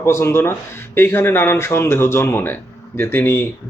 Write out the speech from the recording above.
পছন্দ না। এইখানে নানান সন্দেহ জন্ম নেয় যে তিনি